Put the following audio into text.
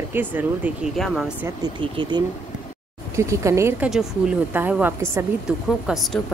करके ज़रूर देखिएगा अमावस्या तिथि के दिन, क्योंकि कनेर का जो फूल होता है वो आपके सभी दुखों, कष्टों,